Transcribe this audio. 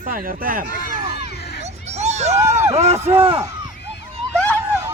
Стань, Артем! Саша!